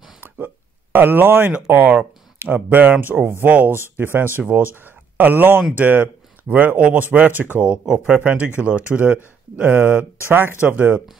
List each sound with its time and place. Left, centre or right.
0.9 s speech: right
7.6 s speech: centre